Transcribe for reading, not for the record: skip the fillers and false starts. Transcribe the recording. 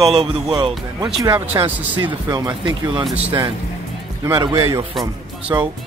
All over the world. And once you have a chance to see the film, I think you'll understand, no matter where you're from. So,